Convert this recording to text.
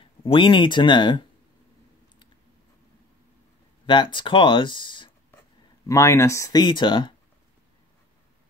We need to know that cos minus theta